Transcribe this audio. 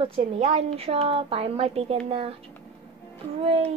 It's in the item shop. I might be getting that.